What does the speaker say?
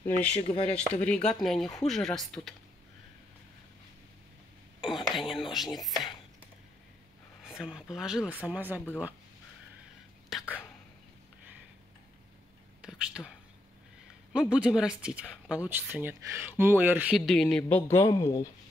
Но еще говорят, что варьегатные они хуже растут. Вот они, ножницы. Сама положила, сама забыла. Так. Так что, ну, будем растить. Получится, нет. Мой орхидейный богомол.